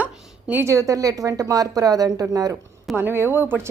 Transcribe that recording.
నీ జీవితంలో ఎటువంటి మార్పు రాదంటున్నారు. మనం ఏవో ఇప్పుడు.